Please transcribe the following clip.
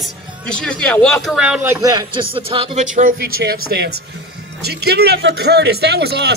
You should just, yeah, walk around like that. Just the top of a trophy champ stance. Give it up for Curtis. That was awesome.